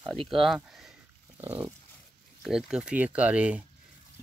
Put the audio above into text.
Adică cred că fiecare.